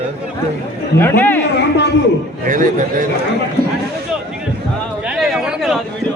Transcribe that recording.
Rambabu.